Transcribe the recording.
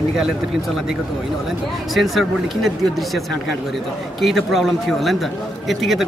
निकालेर त्यो फिल्म चल्न दिएको त होइन होला नि त। सेन्सर बोर्डले किन त्यो दृश्य छाँटकाँट गर्यो त? केही त प्रब्लम थियो होला नि त। यत्तिकै त।